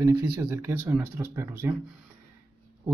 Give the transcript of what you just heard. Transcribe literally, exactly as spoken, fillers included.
Beneficios del queso en nuestros perros, ¿ya?